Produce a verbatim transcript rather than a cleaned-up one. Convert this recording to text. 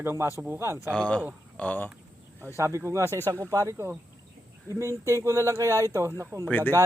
Talagang masubukan, sabi Oo. ko. Oo. Ah, Sabi ko nga sa isang kumpare ko, i-maintain ko na lang kaya ito. Naku, Pwede.